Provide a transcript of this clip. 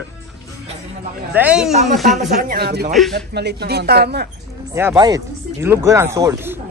Dang! Tama-tama sa kanya. Maliit ng Di tama. Yeah, buy it. You look good on shorts.